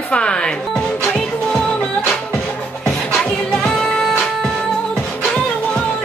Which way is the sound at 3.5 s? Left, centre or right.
Centre.